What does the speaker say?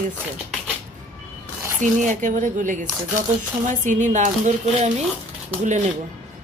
গেছে, চিনি একেবারে গলে গেছে। যত সময় চিনি না সুন্দর করে আমি গুলে নেব।